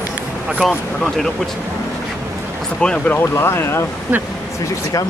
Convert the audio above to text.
I can't turn it upwards. That's the point, I've got to hold it like that now. 360 camera.